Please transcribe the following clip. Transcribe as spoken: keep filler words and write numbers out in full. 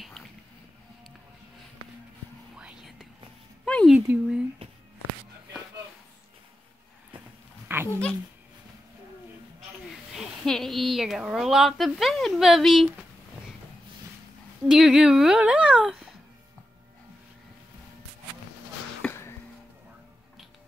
What are you doing? What are you doing? I... Hey, you're gonna roll off the bed, Bubby. You're gonna roll off.